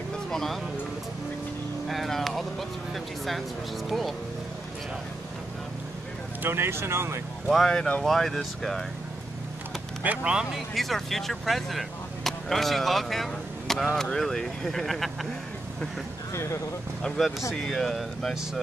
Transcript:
This one up. And all the books are 50 cents, which is cool. So. Donation only. Why now? Why this guy? Mitt Romney? He's our future president. Don't you love him? Not really. I'm glad to see a nice.